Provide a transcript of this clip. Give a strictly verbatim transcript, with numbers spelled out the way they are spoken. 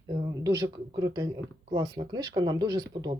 Дуже крута, класна книжка, нам дуже сподобалася.